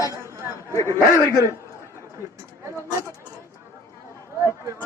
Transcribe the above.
এই বের করে।